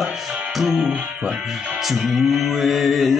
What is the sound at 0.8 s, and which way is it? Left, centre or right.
Music, right.